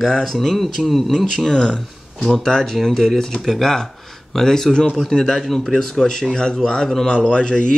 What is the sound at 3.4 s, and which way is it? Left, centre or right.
Speech, centre.